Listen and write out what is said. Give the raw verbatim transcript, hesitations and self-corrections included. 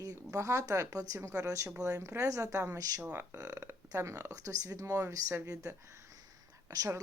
І багато, потім, коротше, була імпреза, там що е, там хтось відмовився від.